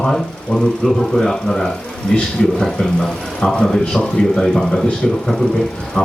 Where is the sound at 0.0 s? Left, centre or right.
Centre.